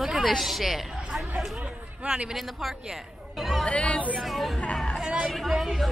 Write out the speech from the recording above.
Look at this shit. We're not even in the park yet.